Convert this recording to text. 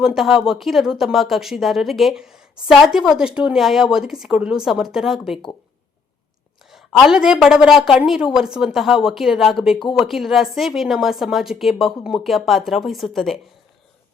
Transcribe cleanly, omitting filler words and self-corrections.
ವಕೀಲರು ತಮ್ಮ ಕಕ್ಷಿದಾರರಿಗೆ ಸಾಧ್ಯವಾದಷ್ಟು ನ್ಯಾಯ ಒದಗಿಸಿಕೊಡಲು ಸಮರ್ಥರಾಗಬೇಕು. ಅಲ್ಲದೆ ಬಡವರ ಕಣ್ಣೀರು ಒರೆಸುವಂತಹ ವಕೀಲರಾಗಬೇಕು. ವಕೀಲರ ಸೇವೆ ನಮ್ಮ ಸಮಾಜಕ್ಕೆ ಬಹುಮುಖ್ಯ ಪಾತ್ರ ವಹಿಸುತ್ತದೆ.